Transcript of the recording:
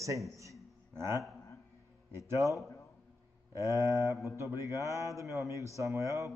Né? Então, muito obrigado, meu amigo Samuel.